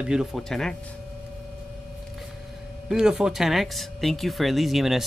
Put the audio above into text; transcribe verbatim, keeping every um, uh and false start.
Beautiful ten X. Beautiful ten X. Thank you for at least giving us